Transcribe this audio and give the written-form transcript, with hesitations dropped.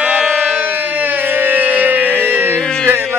Hey!